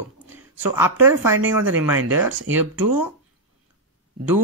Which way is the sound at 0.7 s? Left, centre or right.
Centre.